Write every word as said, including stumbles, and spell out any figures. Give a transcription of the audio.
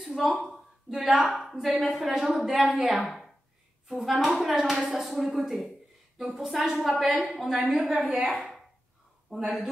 Souvent, de là, vous allez mettre la jambe derrière. Il faut vraiment que la jambe soit sur le côté. Donc pour ça, je vous rappelle, on a un mur derrière, on a le dos.